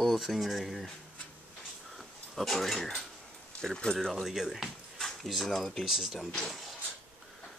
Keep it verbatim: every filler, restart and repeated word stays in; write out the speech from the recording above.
Whole thing right here, up right here. Gotta put it all together using all the pieces down below.